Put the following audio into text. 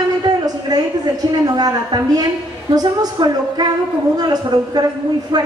De los ingredientes del chile en nogada, también nos hemos colocado como uno de los productores muy fuertes.